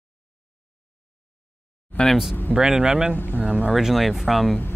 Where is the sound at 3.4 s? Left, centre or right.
Right.